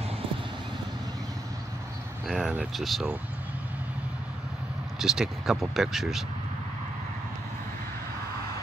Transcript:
And it's just so... Just take a couple pictures.